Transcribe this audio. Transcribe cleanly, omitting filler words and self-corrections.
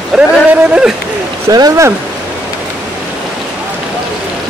अरे अरे अरे अरे शैलेश मैम।